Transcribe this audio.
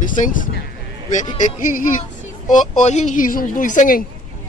He sings. He, or he's who's doing singing.